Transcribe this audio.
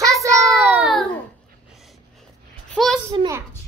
Tussle! First match.